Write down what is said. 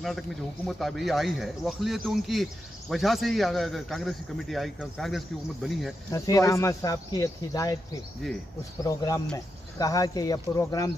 कर्नाटक में जो हुकूमत अभी आई है वो अक़लियतों की वजह से ही कांग्रेस की कमेटी आई, कांग्रेस की हुकूमत बनी है। नसीर अहमद साहब की एक हिदायत थी जी उस प्रोग्राम में, कहा कि यह प्रोग्राम।